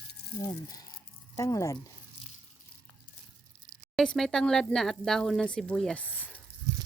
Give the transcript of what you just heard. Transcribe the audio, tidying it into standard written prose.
Yan. Tanglad. Guys, may tanglad na at dahon ng sibuyas.